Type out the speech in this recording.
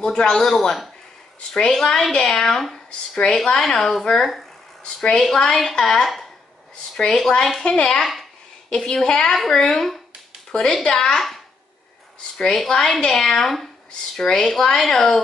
We'll draw a little one. Straight line down, straight line over, straight line up, straight line connect. If you have room, put a dot, straight line down, straight line over.